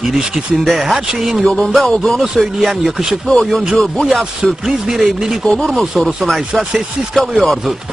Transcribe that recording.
İlişkisinde her şeyin yolunda olduğunu söyleyen yakışıklı oyuncu bu yaz sürpriz bir evlilik olur mu sorusuna ise sessiz kalıyordu.